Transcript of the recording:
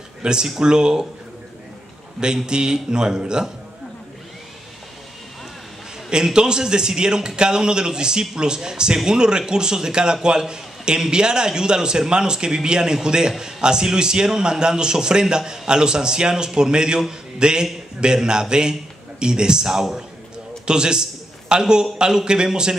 Versículo 29, ¿verdad? Entonces decidieron que cada uno de los discípulos, según los recursos de cada cual, enviara ayuda a los hermanos que vivían en Judea. Así lo hicieron, mandando su ofrenda a los ancianos por medio de Bernabé y de Saulo. Entonces, algo que vemos en